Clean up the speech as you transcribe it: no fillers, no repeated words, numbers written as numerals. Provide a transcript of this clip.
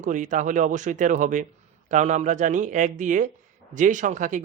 করি তাহলে অবশ্যই 13 হবে, কারণ আমরা জানি 1 দিয়ে যেই সংখ্যাকে।